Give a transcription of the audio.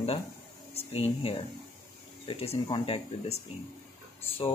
The spleen here, so it is in contact with the spleen. So.